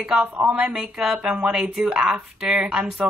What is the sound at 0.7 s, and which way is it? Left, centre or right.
Speech, centre.